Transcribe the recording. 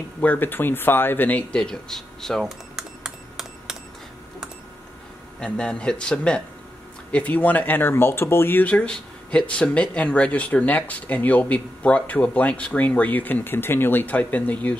Anywhere between 5 and 8 digits. So, and then hit submit. If you want to enter multiple users, hit submit and register next, and you'll be brought to a blank screen where you can continually type in the